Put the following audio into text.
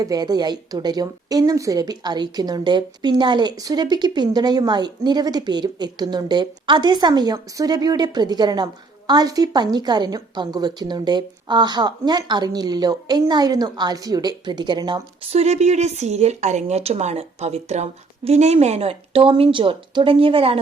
വേദയായി തുടരും എന്നും സുരഭി അറിയിക്കുന്നുണ്ട്. പിന്നാലെ സുരഭിക്ക് പിന്തുണയുമായി നിരവധി പേരും എത്തുന്നുണ്ട്. അതേസമയം സുരഭിയുടെ പ്രതികരണം ആൽഫി പഞ്ഞിക്കാരനും പങ്കുവെക്കുന്നുണ്ട്. ആഹാ, ഞാൻ അറിഞ്ഞില്ലല്ലോ എന്നായിരുന്നു ആൽഫിയുടെ പ്രതികരണം. സുരഭിയുടെ സീരിയൽ അരങ്ങേറ്റമാണ് പവിത്രം. വിനയ് മേനോൻ, ടോമിൻ ജോർജ് തുടങ്ങിയവരാണ്.